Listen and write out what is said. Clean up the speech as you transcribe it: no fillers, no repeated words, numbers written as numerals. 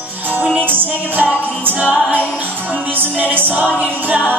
We need to take it back in time when music made us all unite.